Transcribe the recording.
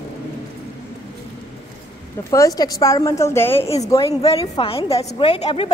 The first experimental day is going very fine. That's great. Everybody.